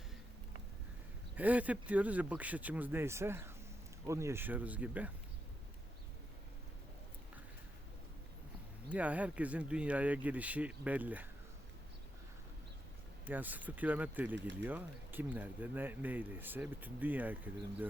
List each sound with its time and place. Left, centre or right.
1.4 s speech: centre
8.9 s speech: centre
13.2 s speech: centre